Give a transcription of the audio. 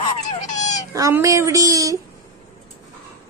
അമ്മ എവിടെ?